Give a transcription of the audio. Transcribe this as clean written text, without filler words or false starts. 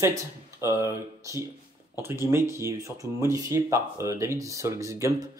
Fait qui, entre guillemets, qui est surtout modifié par David Solsgump.